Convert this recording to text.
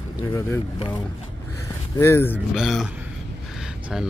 Look at this bone. This bone.